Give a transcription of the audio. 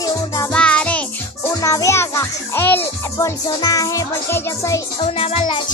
Una vare, una viaga, el personaje, porque yo soy una mala.